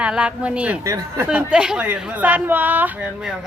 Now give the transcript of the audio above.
น่ารักมื้อนี้ ตื่นเต้น ตื่นเต้น ไม่เห็นเมื่อไหร่ สั้นวอ แม่นแม่น.